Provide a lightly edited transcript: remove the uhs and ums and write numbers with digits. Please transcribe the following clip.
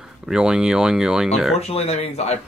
Yoing, yoing, yoing. Unfortunately, that means I